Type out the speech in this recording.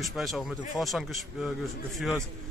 Gespräche auch mit dem Vorstand geführt.